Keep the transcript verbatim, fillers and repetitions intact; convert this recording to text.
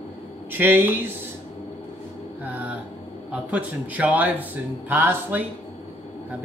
Cheese. Uh, I put some chives and parsley.